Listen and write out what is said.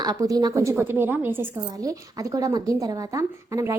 పుదీనా, కొంచెం కొత్తిమీర వేసేసుకోవాలి. అది కూడా మగ్గిన తర్వాత మనం.